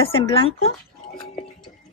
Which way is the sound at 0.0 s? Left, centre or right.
Centre.